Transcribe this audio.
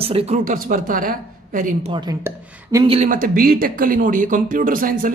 Recruiters ಬರ್ತಾರೆ, very important. ನಿಮ್ಗೆ ಇಲ್ಲಿ ಮತ್ತೆ ಬಿ ಟೆಕ್ಕಲ್ಲಿ ನೋಡಿ, ಕಂಪ್ಯೂಟರ್ ಸೈನ್ಸಲ್ಲಿ.